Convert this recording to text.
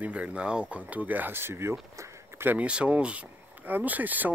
Invernal quanto Guerra Civil, que pra mim são os... Eu não sei se são